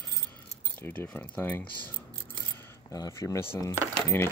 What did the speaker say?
Do different things. If you're missing any